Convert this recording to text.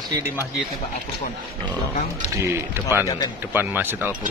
Di masjid Pak Al-Furqon. Oh, di depan Masjid Al.